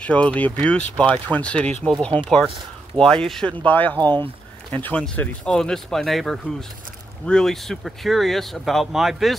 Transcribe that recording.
Show the abuse by Twin Cities Mobile Home Park, why you shouldn't buy a home in Twin Cities. Oh, and this is my neighbor who's really super curious about my business.